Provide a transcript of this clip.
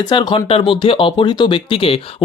4 ঘন্টার মধ্যে অপহৃত ব্যক্তিকে।